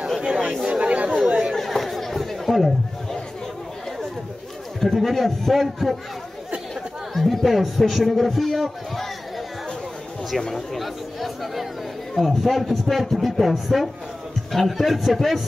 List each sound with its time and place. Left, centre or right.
0.2 s chatter: right
0.7 s chatter: right
1.5 s chatter: centre
4.7 s speech: centre
7.2 s speech: centre
10.5 s speech: centre